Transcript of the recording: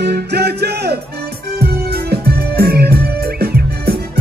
Jojo.